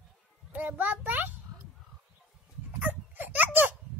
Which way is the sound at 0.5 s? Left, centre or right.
Right.